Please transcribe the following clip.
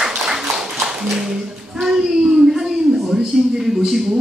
네, 사할린 한인 어르신들을 모시고.